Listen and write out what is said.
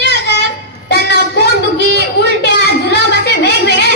आजार? त्यांना पोटदुखी, उलट्या, जुलाब असे वेगवेगळे.